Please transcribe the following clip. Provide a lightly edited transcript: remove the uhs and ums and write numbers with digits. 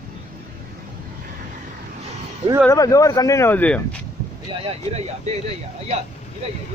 ஐயோ, ரொம்ப ஜோர் கண்டினியூ வருது. ஐயா ஐயா இரு ஐயா, அப்படியே இரு ஐயா, ஐயா இரு ஐயா.